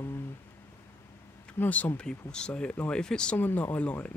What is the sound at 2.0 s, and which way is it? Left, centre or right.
Speech, centre.